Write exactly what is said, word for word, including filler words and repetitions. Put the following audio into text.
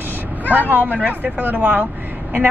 Went home and rested for a little while. And now